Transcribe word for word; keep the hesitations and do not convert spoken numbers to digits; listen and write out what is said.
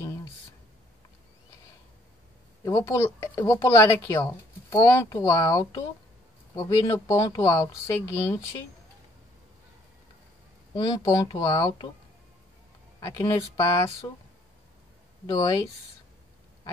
Eu vou pul-, eu vou pular aqui, ó, ponto alto, vou vir no ponto alto seguinte, um ponto alto, aqui no espaço, dois.